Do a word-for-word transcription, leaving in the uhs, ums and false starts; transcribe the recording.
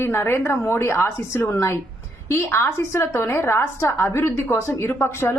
నరేంద్ర మోడీ ఆశీస్సులు ఉన్నాయి. ఈ ఆశీస్సులతోనే రాష్ట్ర అభివృద్ధి కోసం ఇరుపక్షాలు.